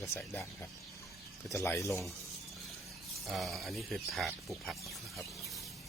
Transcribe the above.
ก็ใส่ได้ครับ ก็จะไหลลง อันนี้คือถาดปลูกผักนะครับ